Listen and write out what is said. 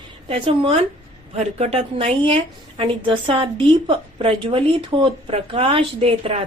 त्याचं मन भरकटत नाहीये आणि जसा दीप प्रज्वलित होत प्रकाश देत राहतो.